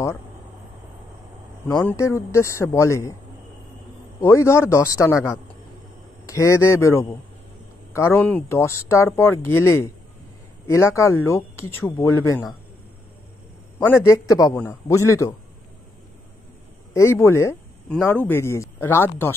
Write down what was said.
নন্টের উদ্দেশ্যে বলে, ওই ধর 10টা নাগাদ খেয়ে দেয়ে বেরোবো, কারণ 10টার পর গেলে এলাকার লোক কিছু বলবে না, মানে দেখতে পাবো না, বুঝলি তো। এই বলে নাড়ু বেরিয়ে যায়। রাত 10।